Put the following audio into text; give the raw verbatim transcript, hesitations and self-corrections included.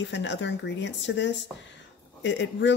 And other ingredients to this. It, it really